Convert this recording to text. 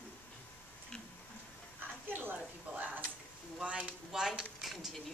I get a lot of people ask, why continue?